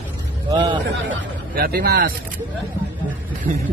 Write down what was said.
Wah, hati-hati, Mas.